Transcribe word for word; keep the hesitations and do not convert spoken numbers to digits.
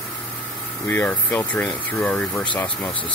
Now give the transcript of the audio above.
We are filtering it through our reverse osmosis.